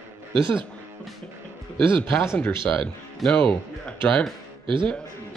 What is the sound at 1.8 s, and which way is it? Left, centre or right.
Speech, right.